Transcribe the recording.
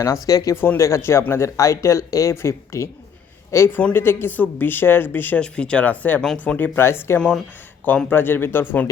আজকে একটি ফোন দেখাচ্ছি আপনাদের, আইটেল A50। এই ফোনটিতে কিছু বিশেষ বিশেষ ফিচার আছে এবং ফোনটির প্রাইস কেমন, কম প্রাইজের ভিতর ফোনটি।